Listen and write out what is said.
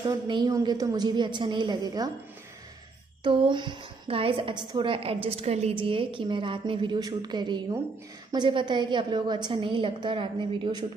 Upload नहीं होंगे तो मुझे भी अच्छा नहीं लगेगा। तो गाइस आज थोड़ा एडजस्ट कर लीजिए कि मैं रात में वीडियो शूट कर रही हूँ। मुझे पता है कि आप लोगों को अच्छा नहीं लगता रात में वीडियो शूट।